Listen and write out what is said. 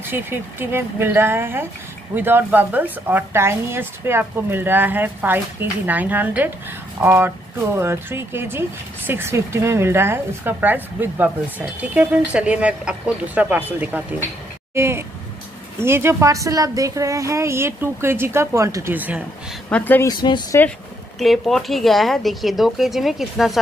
350 में मिल रहा है विदाउट बबल्स, और टाइनीएस्ट पे आपको मिल रहा है 5 kg 900 और 3 kg 650 में मिल रहा है। उसका price with bubbles है। ठीक है फ्रेंड्स, चलिए मैं आपको दूसरा पार्सल दिखाती हूँ। ये जो पार्सल आप देख रहे हैं ये 2 kg का क्वांटिटीज़ है, मतलब इसमें सिर्फ क्ले पॉट ही गया है। देखिए 2 kg में कितना सारा।